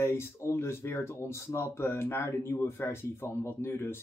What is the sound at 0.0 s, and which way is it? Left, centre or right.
Speech, left.